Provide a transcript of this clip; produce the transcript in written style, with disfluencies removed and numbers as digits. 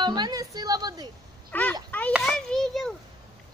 У мене сила води. А я видел.